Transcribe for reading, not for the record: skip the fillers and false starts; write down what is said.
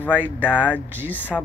Vai dar de sabor.